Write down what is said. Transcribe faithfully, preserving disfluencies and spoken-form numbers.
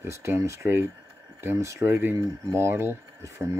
This demonstrate demonstrating model is from